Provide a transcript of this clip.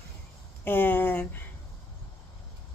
And